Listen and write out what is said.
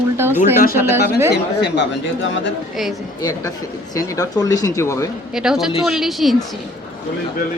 দুলটার সাথে পাবেন, same to same পাবেন। যেহেতু আমাদের এই যে এই একটা সেম, এটা 40 ইঞ্চি পাবে। এটা হচ্ছে 40 ইঞ্চি।